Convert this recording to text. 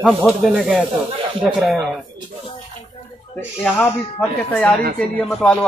हम वोट देने गए तो देख रहे हैं। तो यहाँ भी छठ के तैयारी के लिए मतवालो।